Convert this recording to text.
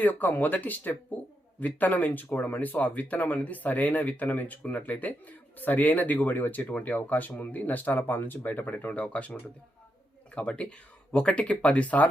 యొక్క మొదటి స్టెప్పు విత్తనం ఎంచుకోవడం అండి. సో ఆ విత్తనం అనేది సరైన విత్తనం ఎంచుకున్నట్లయితే సరైన దిగుబడి వచ్చేటువంటి అవకాశం ఉంది, నష్టాల పాల నుంచి బయటపడేటువంటి అవకాశం ఉంటుంది. కాబట్టి 1కి 10 సార్లు.